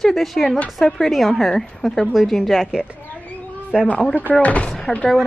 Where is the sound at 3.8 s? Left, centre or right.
Left.